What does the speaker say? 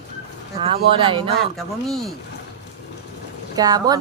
หาบ่ได้เนาะ ก็บ่มี กะบ่